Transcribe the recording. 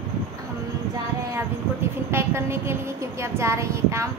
हम जा रहे हैं अब इनको टिफ़िन पैक करने के लिए, क्योंकि अब जा रही हैं काम।